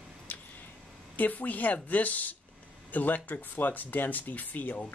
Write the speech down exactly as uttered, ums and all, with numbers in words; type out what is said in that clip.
If we have this electric flux density field,